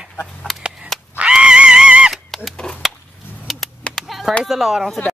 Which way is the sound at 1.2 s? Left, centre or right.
Centre.